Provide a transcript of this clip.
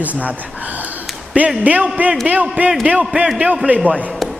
Nada. Perdeu, perdeu, perdeu, perdeu, Playboy.